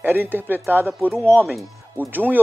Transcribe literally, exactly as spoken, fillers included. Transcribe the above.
era interpretada por um homem, o Jun.